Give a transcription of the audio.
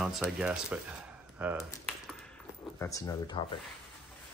I guess, but that's another topic.